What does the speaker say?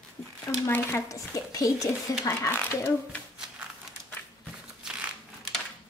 I might have to skip pages if I have to.